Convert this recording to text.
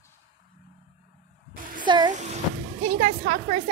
Sir, can you guys talk for a second?